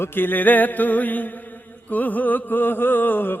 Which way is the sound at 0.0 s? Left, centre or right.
Left.